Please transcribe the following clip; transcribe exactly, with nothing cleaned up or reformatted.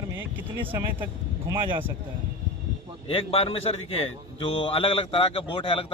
में कितने समय तक घुमा जा सकता है? एक बार में सर देखिए, जो अलग अलग तरह का बोट है, अलग।